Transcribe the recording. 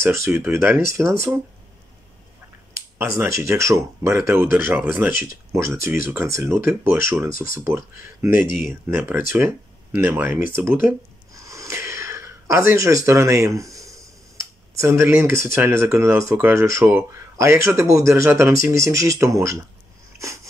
Всю відповідальність фінансову. А значить, якщо берете у держави, значить, можна цю візу канцельнути, бо Assurance of Support не діє, не працює, не має місця бути. А з іншої сторони, Centrelink і соціальне законодавство каже, що а якщо ти був держатором 786, то можна.